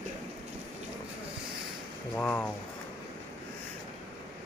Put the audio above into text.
Wow.